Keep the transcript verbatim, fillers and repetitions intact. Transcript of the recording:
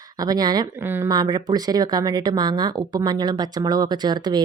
അപ്പോൾ ഞാൻ മാമ്പഴ പുളിശ്ശേരി വെക്കാൻ വേണ്ടിയിട്ട് മാങ്ങ ഉപ്പും മഞ്ഞളും പച്ചമുളകും ഒക്കെ ചേർത്ത്.